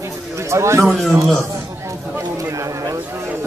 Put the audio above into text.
You know when you're in love.